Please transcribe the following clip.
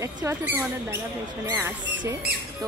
দেখতে পাচ্ছ তোমাদের দাদা পেছনে আসছে। তো।